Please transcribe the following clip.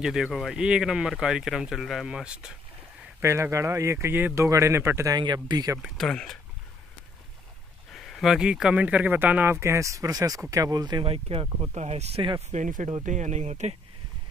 ये देखो भाई, एक नंबर कार्यक्रम चल रहा है, मस्त। पहला गड़ा, एक ये दो गड़े निपट जाएंगे अभी के अभी तुरंत। बाकी कमेंट करके बताना आपके यहाँ इस प्रोसेस को क्या बोलते हैं भाई, क्या होता है, इससे बेनिफिट होते हैं या नहीं होते।